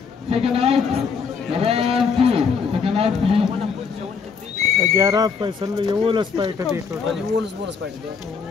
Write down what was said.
Second out, round 2. Second out, please. 11 فیصل 11 پوینټ دی ټوټل. 11 بونس پوینټ دی.